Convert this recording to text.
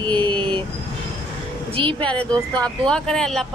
जी प्यारे दोस्तों, आप दुआ करें अल्लाह।